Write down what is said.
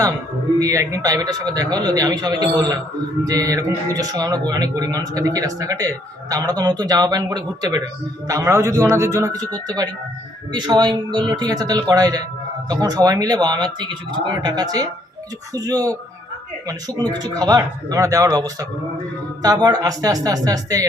দিয়ে একদিন প্রাইভেটের সঙ্গে দেখা হলো, দিয়ে আমি সবাইকে বললাম যে এরকম পুজোর সময় আমরা অনেক গরিব মানুষকে দেখি রাস্তাঘাটে, তা আমরা তো নতুন জামা প্যান্ট পরে ঘুরতে বেরোই, তা আমরাও যদি ওনাদের জন্য কিছু করতে পারি। দিয়ে সবাই বললো ঠিক আছে তাহলে করাই যায়। তখন সবাই মিলে বাবা মার থেকে কিছু কিছু করে টাকা চেয়ে কিছু খুচরো মানে শুকনো কিছু খাবার আমরা দেওয়ার ব্যবস্থা করি। তারপর আস্তে আস্তে আস্তে আস্তে।